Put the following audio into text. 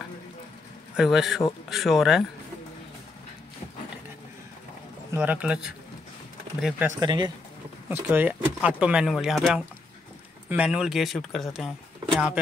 Reverse show हो रहा है। दोबारा clutch brake press करेंगे, उसके बाद ऑटो मैनुअल, यहाँ पे हम manual gear shift कर सकते हैं। यहाँ पे।